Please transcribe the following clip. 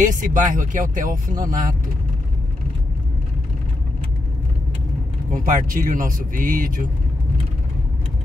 Esse bairro aqui é o Teófilo Nonato. Compartilhe o nosso vídeo.